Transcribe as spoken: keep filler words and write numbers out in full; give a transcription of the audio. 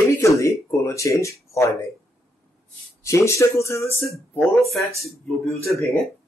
Chemically কোনো change হয় নাই। চেঞ্জটা কোথায় হয়েছে? বড় ফ্যাট গ্লোবিউলটা ভেঙে।